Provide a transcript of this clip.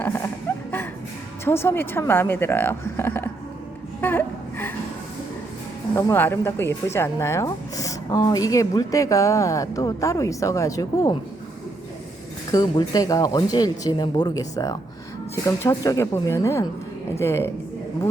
저 섬이 참 마음에 들어요. 너무 아름답고 예쁘지 않나요? 이게 물때가 또 따로 있어가지고 그 물때가 언제일지는 모르겠어요. 지금 저쪽에 보면은 이제.